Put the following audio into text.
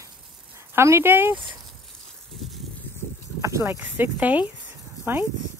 How many days? After like 6 days, right?